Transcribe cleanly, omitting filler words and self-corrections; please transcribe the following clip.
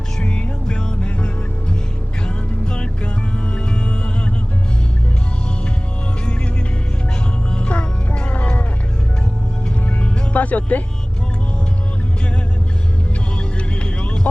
취향 변해 가는 걸까? 맛이 어때?